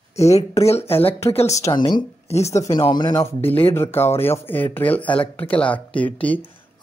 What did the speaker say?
Atrial electrical stunning is the phenomenon of delayed recovery of atrial electrical activity.